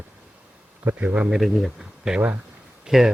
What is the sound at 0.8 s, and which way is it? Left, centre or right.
Speech, right.